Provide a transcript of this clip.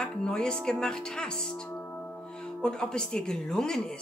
Neues gemacht hast und ob es dir gelungen ist.